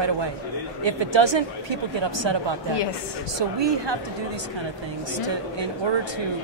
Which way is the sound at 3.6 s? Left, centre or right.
Right.